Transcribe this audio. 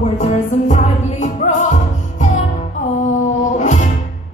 Where there's a nightly brawl and all.